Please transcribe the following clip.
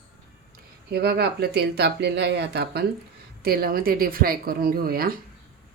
हे बघा, आपलं तेल तापलेलं आहे. आता आपण तेलामध्ये डीप फ्राय करून घेऊया.